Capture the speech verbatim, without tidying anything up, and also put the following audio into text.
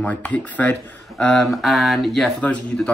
My pick fed. Um, and yeah, for those of you that don't